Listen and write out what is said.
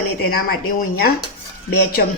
અને તેના માટે હું અહીંયા 2 ચમચી.